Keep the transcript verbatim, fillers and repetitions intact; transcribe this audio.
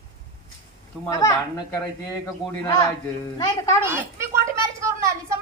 तुम्हाला भांडणं करायचे का गोडीनं राहायचं? नाही तर काढून दे. मी कोर्ट मॅरेज करून आली.